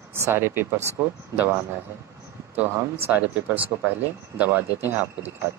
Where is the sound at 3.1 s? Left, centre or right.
Right.